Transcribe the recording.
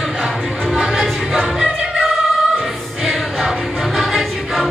We will not let you go. Let you go. We still love, we will not let you go.